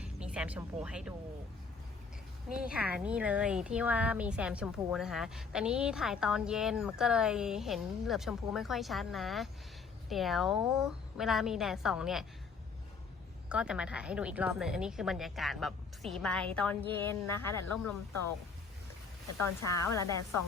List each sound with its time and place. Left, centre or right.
0.0 s a sound: centre
2.5 s a woman's voice: centre
13.5 s a woman's voice: centre
19.9 s a woman's voice: centre